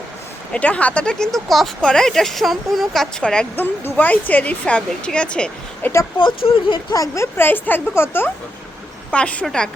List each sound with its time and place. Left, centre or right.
0.5 s speech: centre
3.6 s a woman's voice: left
5.8 s speech: left
6.1 s speech: left
6.9 s speech: left
7.3 s a woman's voice: left
9.1 s speech: centre